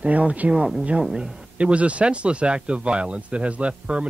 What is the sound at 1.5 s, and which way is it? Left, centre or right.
Speech, right.